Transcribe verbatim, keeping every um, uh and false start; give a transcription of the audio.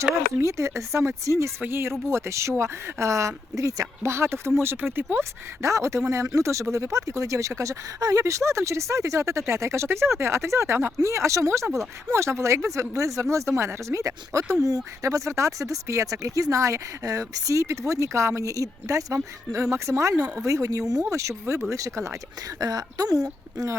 Почала розуміти саме цінність своєї роботи, що е, дивіться, багато хто може пройти повз. Да? От у мене, ну, теж були випадки, коли дівчинка каже: "А я пішла там через сайт і взяла те-те-те". Я кажу: "А ти взяла те, а ти взяла те?" А вона: "Ні, а що, можна було?" Можна було, якби ви звернулись до мене, розумієте? От тому треба звертатися до спеца, який знає е, всі підводні камені і дасть вам е, максимально вигодні умови, щоб ви були в шоколаді. Е, тому.